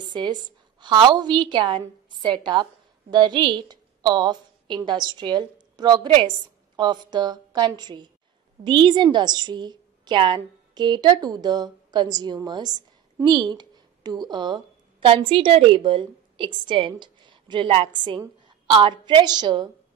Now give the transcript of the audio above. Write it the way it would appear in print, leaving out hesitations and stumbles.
This is how we can set up the rate of industrial progress of the country. These industry can cater to the consumers' need to a considerable extent, relaxing our pressure.